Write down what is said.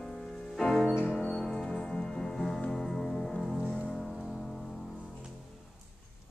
(no speech)